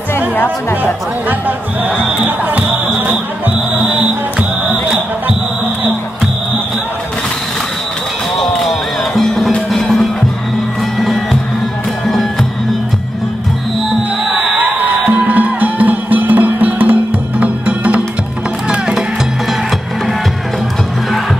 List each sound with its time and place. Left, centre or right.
2.2 s speech: right
3.7 s music: right
8.4 s music: centre
12.1 s music: centre
14.6 s music: right; by 19.0 s centre